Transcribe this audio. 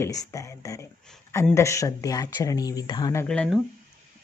ತಿಳಿಸ್ತಾ ಇದ್ದಾರೆ. ಅಂಧಶ್ರದ್ಧೆ ಆಚರಣೆಯ ವಿಧಾನಗಳನ್ನು.